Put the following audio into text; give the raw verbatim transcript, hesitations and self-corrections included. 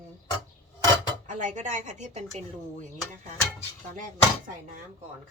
อะไรก็ได้ค่ะที่เป็นเป็นรูอย่างนี้นะคะ ตอนแรกเราใส่น้ำก่อน